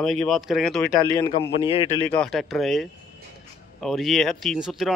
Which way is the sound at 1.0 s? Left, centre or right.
Centre.